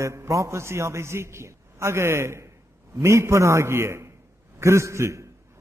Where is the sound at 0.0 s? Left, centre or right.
Right.